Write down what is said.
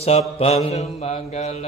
Sabbaṃ. Sumaṅgalaṃ.